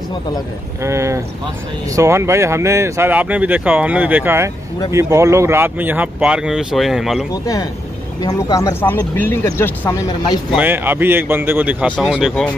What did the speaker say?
किस्मत अलग है। सोहन भाई, हमने शायद आपने भी देखा हो, हमने भी देखा है कि बहुत लोग रात में यहाँ पार्क में भी सोए हैं, मालूम? सोते हैं। अभी हम लोग का हमारे सामने बिल्डिंग का जस्ट सामने मेरा नाइफ। मैं अभी एक बंदे को दिखाता हूँ, देखो।